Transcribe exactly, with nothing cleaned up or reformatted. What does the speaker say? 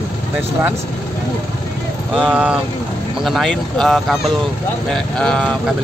Restrans uh, mengenai uh, kabel uh, kabel.